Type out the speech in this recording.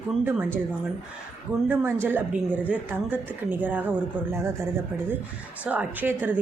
குண்டு மஞ்சள் வாங்கணும். குண்டு மஞ்சள் அப்படிங்கிறது தங்கத்துக்கு நிகராக ஒரு பொருளாக கருதப்படுது. ஸோ அட்சய திருதி.